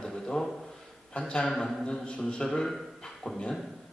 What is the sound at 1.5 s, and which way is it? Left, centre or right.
Speech, centre.